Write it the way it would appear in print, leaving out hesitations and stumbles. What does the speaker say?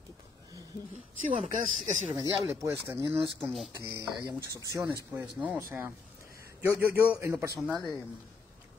Tipo. Sí, bueno, porque es irremediable, pues, también no es como que haya muchas opciones, pues, ¿no? O sea, yo en lo personal,